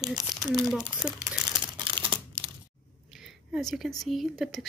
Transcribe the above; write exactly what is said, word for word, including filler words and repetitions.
Let's unbox it. As you can see, the